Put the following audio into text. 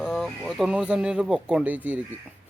90 centimetre പൊക്കമുണ്ട് ഈ ചീരയ്ക്ക്.